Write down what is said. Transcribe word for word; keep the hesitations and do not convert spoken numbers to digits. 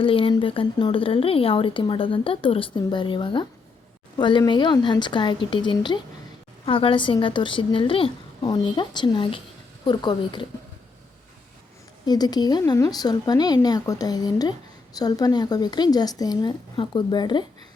ಏನೇನು ಬೇಕಂತ ನೋಡಿದ್ರಲ್ರಿ, ಯಾವ ರೀತಿ ಮಾಡೋದಂತ ತೋರಿಸ್ತೀನಿ ಬರ್ರಿ. ಇವಾಗ ಒಲೆ ಮೇಲೆ ಒಂದು ಹಂಚು ಕಾಯಕಿಟ್ಟಿದ್ದೀನಿ ರೀ. ಆಗಳ ಶೇಂಗಾ ತೋರಿಸಿದ್ನಲ್ರಿ, ಅವನೀಗ ಚೆನ್ನಾಗಿ ಹುರ್ಕೋಬೇಕ್ರಿ. ಇದಕ್ಕೀಗ ನಾನು ಸ್ವಲ್ಪನೇ ಎಣ್ಣೆ ಹಾಕೋತಾ ಇದ್ದೀನಿ ರೀ. ಸ್ವಲ್ಪನೇ ಹಾಕೋಬೇಕ್ರಿ, ಜಾಸ್ತಿ ಏನು ಹಾಕೋದು ಬೇಡ್ರಿ.